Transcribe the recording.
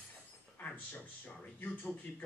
I'm so sorry. You two keep